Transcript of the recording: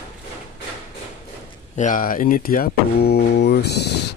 Ya, ini dia bus.